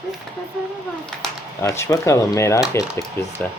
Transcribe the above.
Aç bakalım, merak ettik biz de.